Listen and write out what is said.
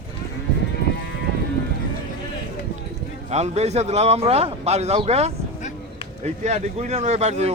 এখন বেচে দিলাম আমরা, বাড়ি যাও গে। এই টিয়াটি গুইনা নয় বাড়ি।